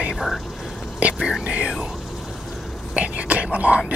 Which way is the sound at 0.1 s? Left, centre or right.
Centre.